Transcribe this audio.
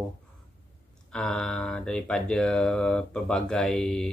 Daripada pelbagai.